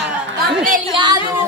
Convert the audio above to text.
Están peleados.